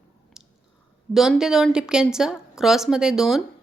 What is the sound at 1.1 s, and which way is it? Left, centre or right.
A woman's voice, centre.